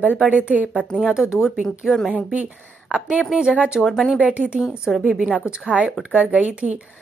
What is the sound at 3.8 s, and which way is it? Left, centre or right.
Speech, centre.